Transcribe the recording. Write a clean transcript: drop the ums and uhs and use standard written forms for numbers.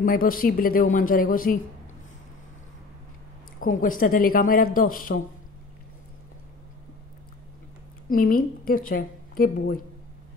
Ma è possibile devo mangiare così? Con questa telecamera addosso? Mimì, che c'è? Che vuoi?